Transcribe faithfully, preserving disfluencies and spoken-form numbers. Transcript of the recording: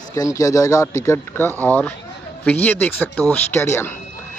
Scan किया जाएगा ticket का। और फिर ये देख सकते हो स्टेडियम।